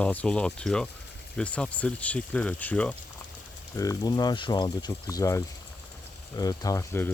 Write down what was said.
Sağa sola atıyor ve sapsarı çiçekler açıyor. Bunlar şu anda çok güzel tarhları.